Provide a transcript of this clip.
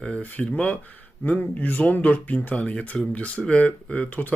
firmanın 114 bin tane yatırımcısı ve total.